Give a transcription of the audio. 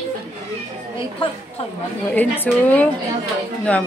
Vawiin chu nuam.